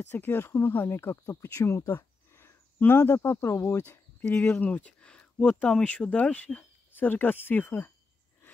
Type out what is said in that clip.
Кверху ногами как-то почему-то. Надо попробовать перевернуть. Вот там еще дальше саркосцифа.